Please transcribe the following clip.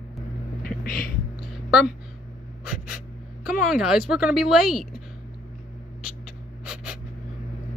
Come on, guys, we're gonna be late.